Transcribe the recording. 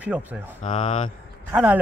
필요 없어요. 아. 다 날려.